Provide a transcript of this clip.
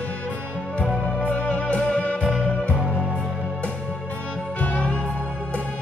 (no speech)